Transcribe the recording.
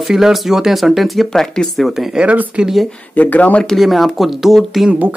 Fillers जो होते हैं सेंटेंस, ये प्रैक्टिस से होते हैं। एरर्स के लिए या ग्रामर के लिए मैं आपको 2-3 बुक